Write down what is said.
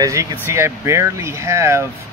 As you can see, I barely have